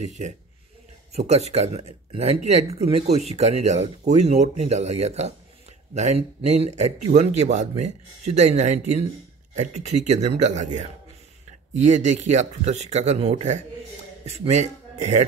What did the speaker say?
है। सूखा सिक्का 1982 में कोई सिक्का नहीं डाला, कोई नोट नहीं डाला गया था। 1981 के बाद में सीधा ही 1983 के अंदर में डाला गया। ये देखिए आप, छोटा सिक्का का नोट है, इसमें हेड।